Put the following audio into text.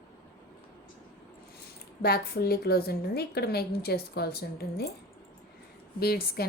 Back fully close ఉంటుంది. ఇక్కడ making చేసుకోవాల్సి ఉంటుంది. బీడ్స్.